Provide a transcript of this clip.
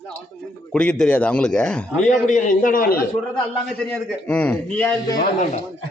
குடிக்க தெரியாது அவங்களுக்கு. நீ குடிக்கிற இந்தாடா நீ. சொல்றது எல்லாமே தெரியாது. ம். நீ ஏன்?